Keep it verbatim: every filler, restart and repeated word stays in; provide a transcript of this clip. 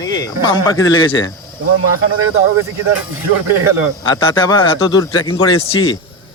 Bumper খেতে লেগেছে। তোমার মাখানো দেখে তো আরো বেশি খিদার জোর পেয়ে গেল। আর তাতে আবার এত দূর ট্রেকিং করে এসেছি।